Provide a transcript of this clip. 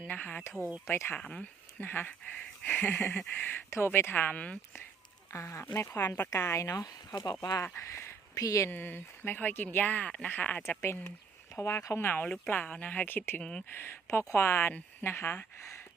นะคะ โทรไปถามนะคะ โทรไปถาม แม่ควานประกายเนาะเขาบอกว่า พี่เย็นไม่ค่อยกินหญ้านะคะ อาจจะเป็นเพราะว่าเขาเหงาหรือเปล่านะคะ คิดถึงพ่อควานนะคะ